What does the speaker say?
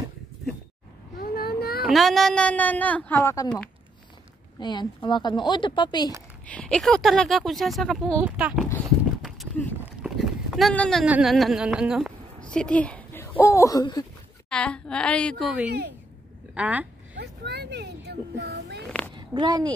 No, no, no. No, no, no, no, no. Hawakan mo. Ayan, hawakan mo. Oh, the puppy. Ikaw talaga kung saan ka pupunta. No, no, no, no, no, no, no, no, no. Sit here. Oh! Ah, where are you going? Ah? What's running, the mommy? Granny.